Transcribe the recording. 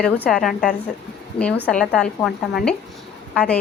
పెరుగు చారు అంటారు, మేము సల్లతాలింపు అంటామండి. అదే.